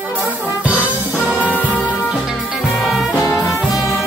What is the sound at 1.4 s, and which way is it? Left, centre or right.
Music, left.